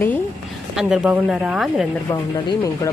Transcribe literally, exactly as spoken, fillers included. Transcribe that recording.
అందరు బాగున్నారా? మీరందరు బాగుండాలి, మేము కూడా.